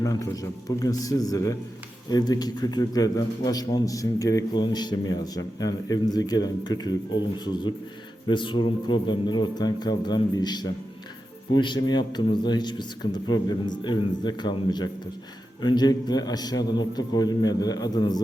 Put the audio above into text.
Ercüment Hocam, bugün sizlere evdeki kötülüklerden ulaşmanız için gerekli olan işlemi yazacağım. Yani evinize gelen kötülük, olumsuzluk ve sorun problemleri ortadan kaldıran bir işlem. Bu işlemi yaptığımızda hiçbir sıkıntı probleminiz evinizde kalmayacaktır. Öncelikle aşağıda nokta koyduğum yerlere adınızı,